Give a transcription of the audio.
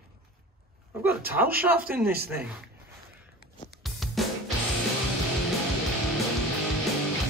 I've got a tail shaft in this thing.